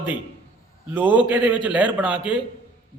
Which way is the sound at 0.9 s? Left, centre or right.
Centre.